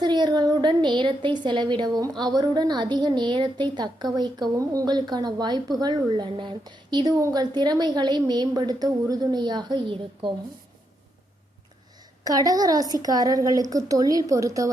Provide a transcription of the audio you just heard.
ஆசிரியர்களுடன் நேரத்தை செலவிடவும் அவருடன் அதிக நேரத்தை தக்க வைக்கவும் உங்களுக்கான வாய்ப்புகள் உள்ளன. இது உங்கள் திறமைகளை மேம்படுத்த உறுதுணையாக இருக்கும். கடக ராசிக்காரர்களுக்கு தொழில் பொறுத்தவரை.